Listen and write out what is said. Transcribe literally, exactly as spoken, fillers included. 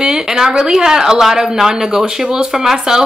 And I really had a lot of non-negotiables for myself.